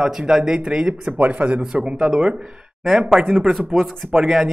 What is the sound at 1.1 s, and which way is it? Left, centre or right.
Speech, right.